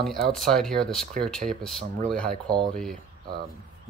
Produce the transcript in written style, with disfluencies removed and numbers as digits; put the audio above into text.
On the outside here, this clear tape is some really high quality